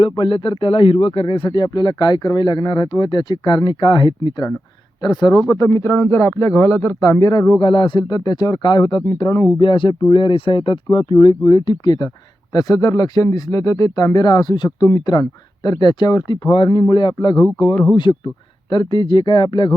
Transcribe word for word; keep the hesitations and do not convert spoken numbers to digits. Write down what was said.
पडले तर त्याला हिरवं करण्यासाठी आपल्याला काय करावे लागणार आहेत व त्याचे कारणे काय आहेत मित्रांनो. तर सर्वप्रथम मित्रांनो, जर आपल्या गव्हाला जर तांबेरा रोग आला असेल तर त्याच्यावर काय होतात मित्रांनो, उभ्या अशा पिवळ्या रेषा येतात किंवा पिवळे पिवळे टिपके येतात. तसं जर लक्षण दिसलं तर ते तांबेरा असू शकतो मित्रांनो. तर त्याच्यावरती फवारणीमुळे आपला गहू कव्हर होऊ शकतो. तर ते जे काय आपल्या गहू.